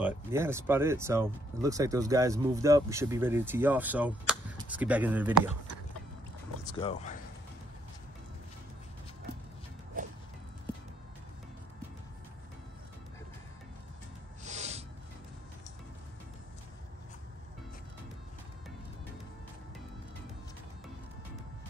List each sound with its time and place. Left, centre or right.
0.0 s speech: centre
6.6 s speech: centre
9.9 s music: right
14.4 s a sound: centre